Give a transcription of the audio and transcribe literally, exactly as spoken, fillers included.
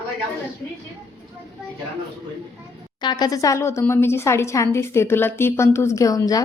काकाचं चालू होतं, मम्मीची साडी छान दिसते तुला, ती पण तूच घेऊन जा.